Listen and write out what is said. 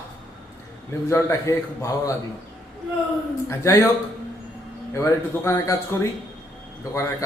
লেবু জলটা খেয়ে খুব ভালো লাগলো। আর যাই হোক, এবার একটু দোকানের কাজ করি। দোকানের।